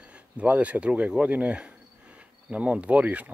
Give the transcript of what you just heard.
22. godine na mom dvorišnom.